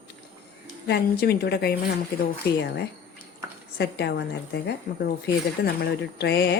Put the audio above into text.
ഒരു 5 മിനിറ്റ് കൂടെ കഴിയുമ്പോൾ നമുക്കിത് ഓഫ് ചെയ്യാവേ. സെറ്റാവാൻ നേരത്തേക്ക് നമുക്ക് ഓഫ് ചെയ്തിട്ട് നമ്മളൊരു ട്രേ.